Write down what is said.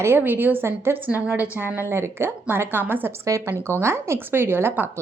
நிறைய videos and tips நம்மளோட சேனலில் இருக்குது. மறக்காமல் சப்ஸ்கிரைப் பண்ணிக்கோங்க. நெக்ஸ்ட் வீடியோவில் பார்க்கலாம்.